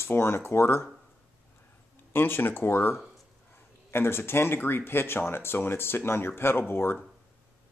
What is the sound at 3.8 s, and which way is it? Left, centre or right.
Speech, left.